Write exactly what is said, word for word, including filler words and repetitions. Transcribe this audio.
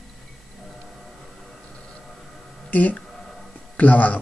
Y clavado.